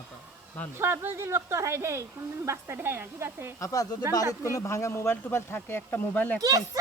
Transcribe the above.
ভালো। সর্ব যদি লোক তো হয় রে, কোনদিন বাস্তা দেয় না, ঠিক আছে? আপা, যদি বাড়িতে কোনো ভাঙা মোবাইল টোবাইল থাকে, একটা মোবাইল একটা। কিচ্ছু।